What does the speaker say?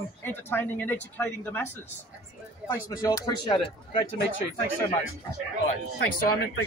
entertaining and educating the masses. Absolutely. Thanks, Michelle. Appreciate it. Great to meet you. Thanks so much. All right. Thanks, Simon. Thanks.